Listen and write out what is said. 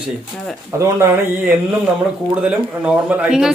ചെയ്യും. അതുകൊണ്ടാണ് ഈ എന്നും നമ്മൾ കൂടുതലും നോർമൽ.